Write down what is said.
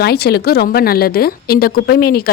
காய்ச்சலுக்கு ரொம்ப நல்லது. இந்த குப்பைமேனி.